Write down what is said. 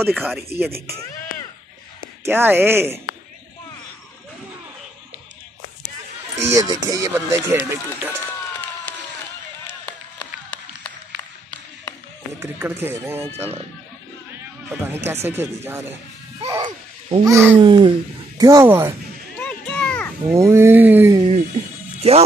दिखा रही है, ये देखें क्या है, ये देखें, ये बंदे खेल रहे क्रिकेट, ये क्रिकेट खेल रहे हैं। चलो पता नहीं कैसे खेली जा रहे हैं। क्या हुआ है? क्या?